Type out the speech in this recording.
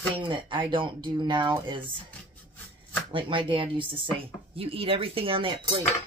Thing that I don't do now is, like my dad used to say, you eat everything on that plate.